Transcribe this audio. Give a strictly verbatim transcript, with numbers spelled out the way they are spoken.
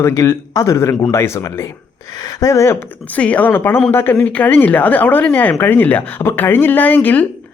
അതൊരു തരം ഗുണ്ടായിസമല്ലേ? അതായത് സി, അതാണ്, പണമുണ്ടാക്കാൻ എനിക്ക് കഴിഞ്ഞില്ല, അത് അവിടെ ഒരു ന്യായം, കഴിഞ്ഞില്ല. അപ്പോൾ കഴിഞ്ഞില്ല എങ്കിൽ.